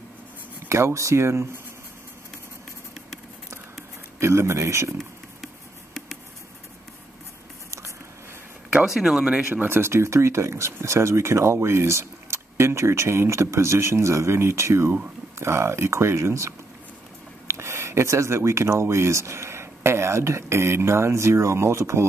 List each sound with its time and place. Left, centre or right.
0.7 s speech: right
4.2 s speech: right
8.8 s speech: centre
9.5 s speech: right